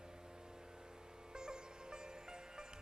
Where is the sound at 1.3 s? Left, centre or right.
Right.